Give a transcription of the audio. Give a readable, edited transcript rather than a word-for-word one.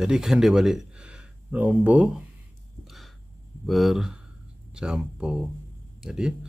Jadikan dia balik nombor bercampur. Jadi